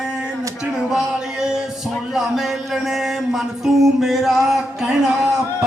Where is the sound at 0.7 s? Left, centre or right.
Centre.